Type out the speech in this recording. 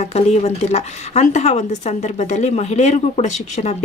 ಕಲಿಯುವಂತಿಲ್ಲ. ಅಂತಹ ಒಂದು ಸಂದರ್ಭದಲ್ಲಿ ಮಹಿಳೆಯರಿಗೂ ಕೂಡ ಶಿಕ್ಷಣ.